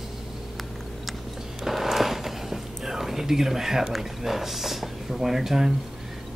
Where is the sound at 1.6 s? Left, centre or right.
Centre.